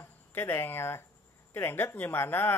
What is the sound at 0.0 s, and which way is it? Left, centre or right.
Speech, left.